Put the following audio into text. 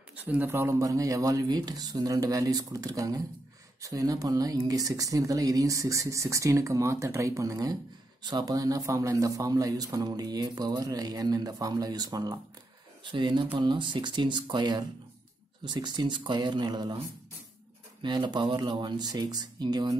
So இந்த problem பாருங்கள், evaluate. So இந்த ரெண்டு வேல்யூஸ் கொடுத்துருக்காங்க. ஸோ என்ன பண்ணலாம், இங்கே 16 இருந்தாலும் இதையும் 16க்கு மாற்ற ட்ரை பண்ணுங்கள். ஸோ அப்போ தான் என்ன ஃபார்முலா, இந்த ஃபார்முலா யூஸ் பண்ண முடியும். A power n இந்த ஃபார்முலா யூஸ் பண்ணலாம். ஸோ இது என்ன பண்ணலாம், 16 ஸ்கொயர். ஸோ 16 ஸ்கொயர்னு எழுதலாம். மேலே பவரில் 1 6, இங்கே வந்து.